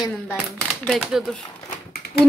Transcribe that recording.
Yanındaymış. Bekle dur.